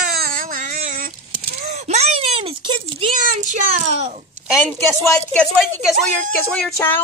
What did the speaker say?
My name is Kids Dion Show. And guess what? Guess what? Guess what your channel